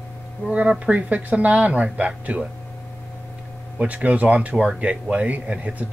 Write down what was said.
We're going to prefix a 9 right back to it, which goes on to our gateway and hits a